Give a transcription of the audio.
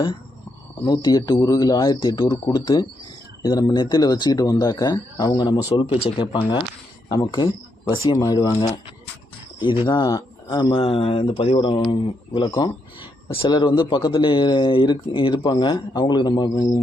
108 உரு இல்லை 1008 உரு கொடுத்து இதை நம்ம நெத்தியில் வச்சுக்கிட்டு வந்தாக்க அவங்க நம்ம சொல் பேச்சை கேட்பாங்க, நமக்கு வசியம் ஆகிடுவாங்க. இதுதான் நம்ம இந்த பதிவோட விளக்கம். சிலர் வந்து பக்கத்தில் இருப்பாங்க, அவங்களுக்கு நம்ம.